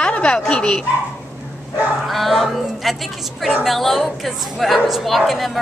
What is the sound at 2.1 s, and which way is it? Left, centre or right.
Speech, centre.